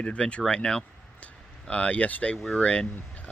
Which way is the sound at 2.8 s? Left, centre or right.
Left.